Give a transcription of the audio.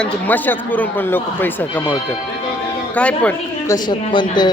Massage करून पण लोक पैसा कमावतात. काय पण कशात पण ते.